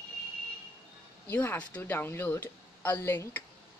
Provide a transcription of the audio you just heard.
You have to download a link.